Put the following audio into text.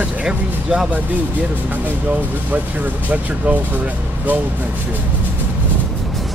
Every job I do get a review. How many goals? What's your goal for goals next year?